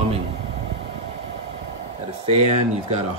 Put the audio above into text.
Got a fan, you've got a